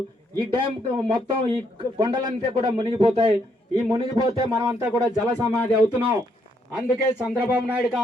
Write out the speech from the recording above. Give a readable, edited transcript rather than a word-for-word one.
ఈ డ్యామ్ మొత్తం ఈ కొండలంతా కూడా మునిగిపోతాయి. ఈ మునిగిపోతే మనమంతా కూడా జల సమాధి అవుతున్నాం. అందుకే చంద్రబాబు నాయుడు.